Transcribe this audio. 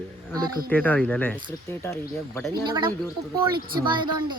അത് കൃത്യമായിട്ട് അറിയില്ല അല്ലേ? കൃത്യമായിട്ട് അറിയില്ല. ഇവിടെ ഞാൻ വീഡിയോ എടുത്തത്. പൊളിച്ചു പോയതുകൊണ്ട്.